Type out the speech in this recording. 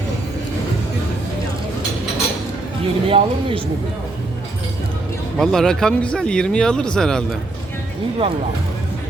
20'yi alır mıyız bugün? Vallahi rakam güzel. 20'yi alırız herhalde. İnşallah.